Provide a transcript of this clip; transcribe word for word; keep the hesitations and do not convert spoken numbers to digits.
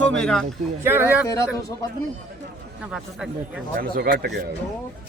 میرا چار ہزار۔ تیراں دو سو ودھ نہیں۔ نہ ودھ تاں ٹھیک ہے۔ تن سو گھٹ گیا۔